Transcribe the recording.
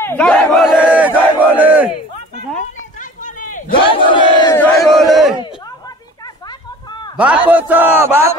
जय भोले, जय भोले, जय भोले, जय भोले। भएको छ, भएको।